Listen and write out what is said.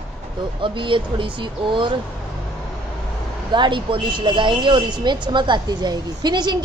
तो अभी ये थोड़ी सी और गाढ़ी पॉलिश लगाएंगे और इसमें चमक आती जाएगी। फिनिशिंग।